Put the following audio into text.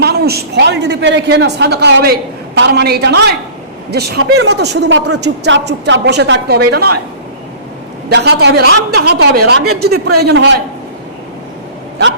মানুষ ফল যদি পেরে খেয়ে না সাদকা হবে, তার মানে এটা নয় যে সাপের মতো শুধুমাত্র চুপচাপ চুপচাপ বসে থাকতে হবে, এটা নয়। দেখাতে হবে, রাগ দেখাতে হবে। রাগের যদি প্রয়োজন হয়।